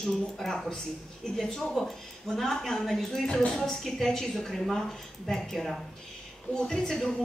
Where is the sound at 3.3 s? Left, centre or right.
Centre.